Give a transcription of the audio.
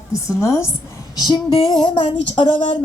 Haklısınız. Şimdi hemen hiç ara vermeden.